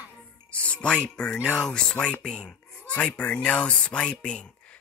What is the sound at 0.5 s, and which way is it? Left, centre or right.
Speech, left.